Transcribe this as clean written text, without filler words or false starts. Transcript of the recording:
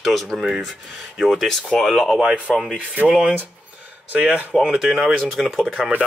Does remove your disc quite a lot away from the fuel lines. So yeah, what I'm going to do now is I'm just going to put the camera down.